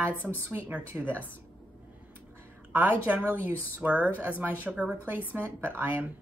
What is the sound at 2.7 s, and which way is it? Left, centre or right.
Speech, right.